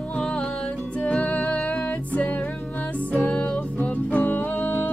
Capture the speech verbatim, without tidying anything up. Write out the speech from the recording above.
Wonder, tearing myself apart.